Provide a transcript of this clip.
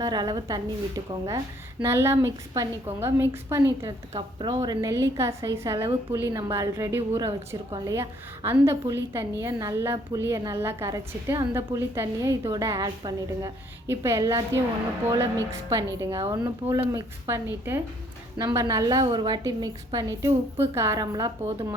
அளவு தண்ணி விட்டுக்கோங்க. நல்லா மிக்ஸ் பண்ணிக்கோங்க. மிக்ஸ் பண்ணிட்டதுக்கப்புறம் ஒரு நெல்லிக்காய் சைஸ் அளவு புளி நம்ம ஆல்ரெடி ஊற வச்சுருக்கோம் இல்லையா, அந்த புளி தண்ணியை நல்லா புளியை நல்லா கரைச்சிட்டு அந்த புளி தண்ணியை இதோட ஆட் பண்ணிவிடுங்க. இப்போ எல்லாத்தையும் ஒன்று போல் மிக்ஸ் பண்ணிவிடுங்க. ஒன்று போல் மிக்ஸ் பண்ணிவிட்டு நம்ம நல்லா ஒரு வாட்டி மிக்ஸ் பண்ணிவிட்டு உப்பு காரம்லாம் போதுமா.